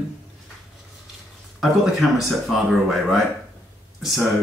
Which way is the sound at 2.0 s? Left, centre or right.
Centre.